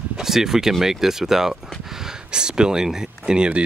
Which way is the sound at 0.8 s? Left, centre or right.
Centre.